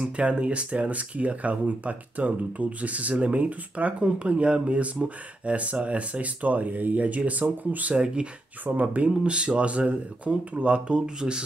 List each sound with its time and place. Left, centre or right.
0.0 s speech: right
7.9 s speech: right